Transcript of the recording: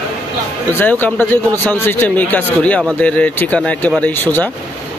তো যাই হোক, আমরা যে কোনো সাউন্ড সিস্টেমে কাজ করি। আমাদের ঠিকানা একেবারেই সোজা।